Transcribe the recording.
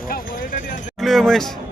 कुठली आहे म्हैस?